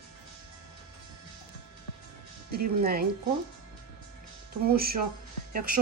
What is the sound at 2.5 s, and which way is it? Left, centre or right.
Speech, right.